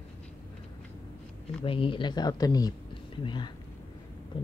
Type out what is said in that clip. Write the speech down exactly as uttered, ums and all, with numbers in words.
หนีบไว้อย่างนี้แล้วก็เอาตัวหนีบเห็นไหมคะ